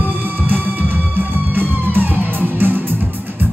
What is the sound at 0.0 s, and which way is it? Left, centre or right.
Music, right.